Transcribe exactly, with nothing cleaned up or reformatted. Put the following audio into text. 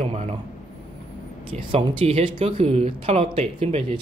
ออกมาเนาะ สอง จี เอช ก็คือถ้าเราเตะขึ้นไป